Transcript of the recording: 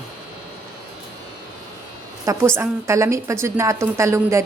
Tapos ang kalami pa jud na atong talong.